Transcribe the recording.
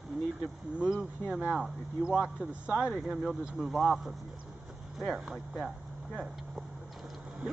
You need to move him out. If you walk to the side of him, he'll just move off of you. There, like that. Good. You